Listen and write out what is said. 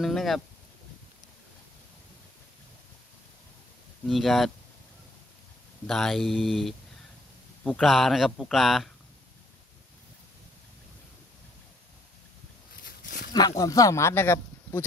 หนึ่งนะครับ นี่ก็ได้ ปูกลานะครับปูกลา มากความสามารถนะครับผู้